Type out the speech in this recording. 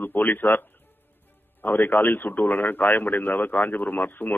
போலீசார் அவரை காலில் சுட்டுள்ளனர். காயமடைந்த அவர் காஞ்சிபுரம் அரசு